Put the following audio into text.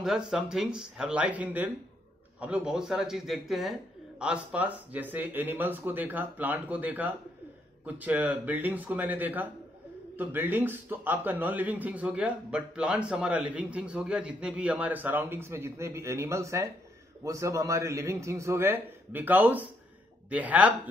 Some things have life in them. हम लोग बहुत सारा चीज देखते हैं आसपास, जैसे एनिमल्स को देखा, प्लांट को देखा, कुछ बिल्डिंग्स को मैंने देखा। तो बिल्डिंग्स तो आपका non living things हो गया, बट प्लांट्स हमारा लिविंग थिंग्स हो गया। जितने भी हमारे सराउंडिंग्स में जितने भी एनिमल्स हैं वो सब हमारे लिविंग थिंग्स हो गए, because they have.